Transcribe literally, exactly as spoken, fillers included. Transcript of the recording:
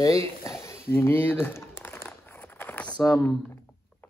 Okay, you need some